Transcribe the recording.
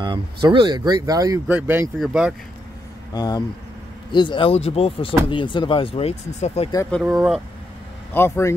So really a great value, great bang for your buck. Is eligible for some of the incentivized rates and stuff like that that we're offering.